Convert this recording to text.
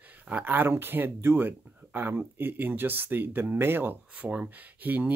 Adam can't do it in just the male form. He